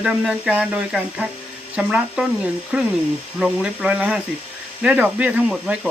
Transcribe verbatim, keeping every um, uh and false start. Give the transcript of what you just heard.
ดำเนินการโดยการพักชำระต้นเงินครึ่งหนึ่งลงเล็บร้อยละห้าสิบและดอกเบี้ยทั้งหมดไว้ก่อน